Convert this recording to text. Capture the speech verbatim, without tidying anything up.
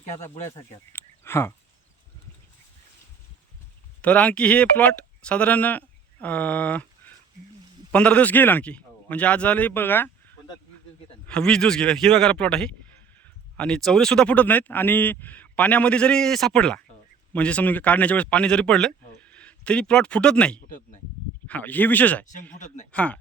आता बुड्यासारख्या. हां, तर आणखी हे प्लॉट साधारण अं, पंधरा दिवस घेईल आणखी. हो. म्हणजे आज झाले बघा. पंधरा वीस दिवस घेतात. हा, वीस दिवस गेले. हिरवागार प्लॉट आहे आणि चवरेसुद्धा फुटत नाहीत आणि पाण्यामध्ये जरी सापडला, हो. म्हणजे समजून की काढण्याच्या वेळेस पाणी जरी पडलं हो. तरी प्लॉट फुटत नाही. फुटत नाही. हां, हे विशेष आहे. शेंग फुटत नाही. हां.